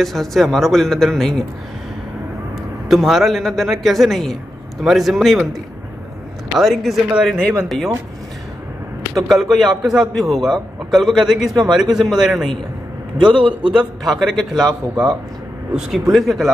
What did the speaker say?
साथ से हमारा कोई लेना देना नहीं है। तुम्हारा लेना देना कैसे नहीं है? तुम्हारी जिम्मेदारी नहीं बनती। अगर इनकी जिम्मेदारी नहीं बनती हो तो कल को ये आपके साथ भी होगा और कल को कहते हैं कि इसमें हमारी कोई जिम्मेदारी नहीं है। जो तो उद्धव ठाकरे के खिलाफ होगा, उसकी पुलिस के खिलाफ।